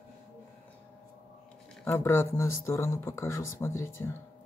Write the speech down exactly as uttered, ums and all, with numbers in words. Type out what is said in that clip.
Обратную сторону покажу, смотрите.